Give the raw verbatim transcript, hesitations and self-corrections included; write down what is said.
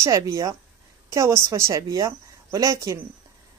شعبية، كوصفة شعبية، ولكن.